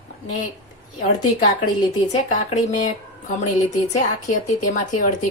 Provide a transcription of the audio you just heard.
ને અડધી કાકડી લીધી છે. કાકડી મેં ખમણી લીધી છે, આખી હતી તેમાંથી અડધી.